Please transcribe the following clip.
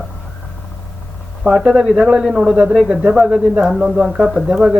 ಪಾಠದ ವಿಧಗಳಲ್ಲಿ ನೋಡೋದಾದರೆ ಗದ್ಯ ಭಾಗದಿಂದ 11 ಅಂಕ, ಪದ್ಯ ಭಾಗ.